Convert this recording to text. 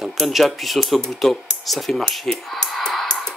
Donc quand j'appuie sur ce bouton, ça fait marcher.